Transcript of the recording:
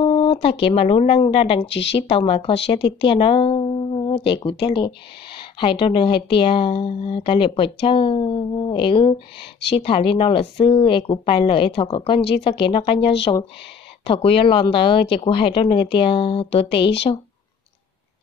Ta kể mà lúc năng ra đằng chỉ xí tàu mà có xe thì tiền nó chị cũng tiền li hay cho nửa hay tiền cái liệp bởi chơi ấy xí thả lên nó là sư ấy cũng bài lợi thọ có con gì cho cái nó cái nhau rồi thọ cũng lòn tới chị cũng hay cho nửa tiền tuổi tỷ sao.